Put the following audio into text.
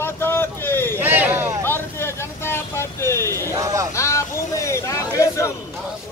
Bharatiya Janata party. నా భూమి నా దేశం.